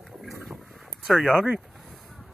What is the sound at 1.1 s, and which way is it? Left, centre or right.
Speech, centre.